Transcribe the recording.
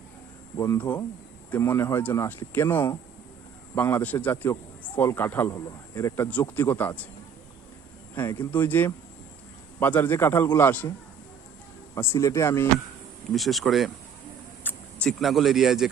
গন্ধ তে মনে হয় যেন আসলে কেন বাংলাদেশের জাতীয় ফল কাঁঠাল হলো, এর একটা যৌক্তিকতা আছে। হ্যাঁ, কিন্তু ওই যে বাজারে যে কাঁঠালগুলো আসে, বা সিলেটে আমি বিশেষ করে চিকনাগুল এরিয়ায় যে